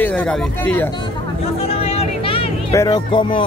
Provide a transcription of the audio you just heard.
Delgaditilla. Pero como.